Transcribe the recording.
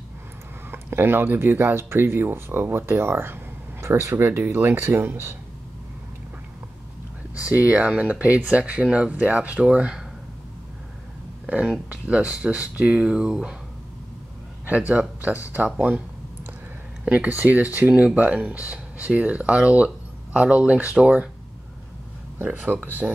And I'll give you guys a preview of what they are. First, we're going to do LinkTunes. See, I'm in the paid section of the App Store. And let's just do heads up, that's the top one. And you can see there's two new buttons. See, there's auto link store. Let it focus in.